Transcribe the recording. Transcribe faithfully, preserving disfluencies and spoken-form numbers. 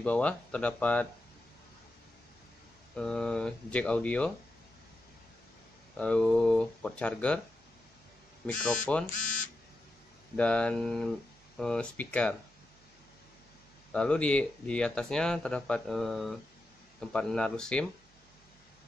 Bawah terdapat eh, jack audio, lalu port charger, mikrofon, dan eh, speaker. Lalu di di atasnya terdapat eh, tempat menaruh SIM.